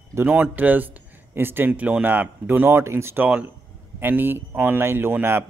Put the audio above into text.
Do not trust instant loan app. Do not install any online loan app.